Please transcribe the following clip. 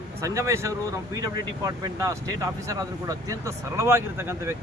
ಸಂಗಮೇಶ್ ಅವರು ನಮ್ಮ PW ಡಿಪಾರ್ಟ್ಮೆಂಟ್ನ ಸ್ಟೇಟ್ ಆಫೀಸರ್ ಆದರೂ ಕೂಡ ಅತ್ಯಂತ ಸರಳವಾಗಿರ್ತಕ್ಕಂಥ ವ್ಯಕ್ತಿ.